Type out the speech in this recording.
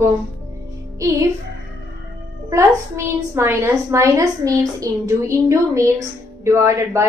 If plus means minus, minus means into, into means divided by.